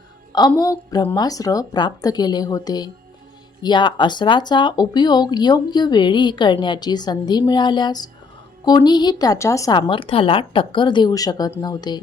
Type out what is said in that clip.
अमोघ ब्रह्मास्त्र प्राप्त केले होते. या अस्त्राचा उपयोग योग्य वेळी करण्याची संधी मिळाल्यास कोणीही त्याच्या सामर्थ्याला टक्कर देऊ शकत नव्हते.